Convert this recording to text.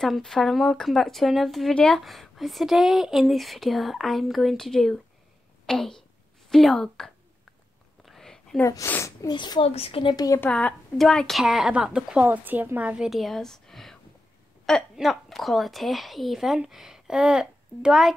I'm Fan and welcome back to another video. Today in this video I'm going to do a vlog. No, this vlog's going to be about, do I care about the quality of my videos? Not quality even. Do I